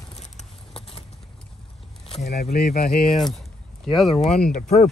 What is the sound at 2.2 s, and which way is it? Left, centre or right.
Speech, left.